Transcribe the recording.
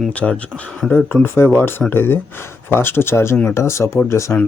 Charge అంటే 25 watts అంటే ఇది ఫాస్ట్ ఛార్జింగ్ అంట సపోర్ట్ చేస్తాను.